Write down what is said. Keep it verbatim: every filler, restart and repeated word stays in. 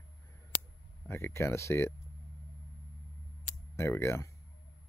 I could kinda see it. There we go.